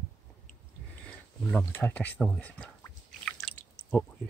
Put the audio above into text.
물로 한번 살짝 씻어보겠습니다.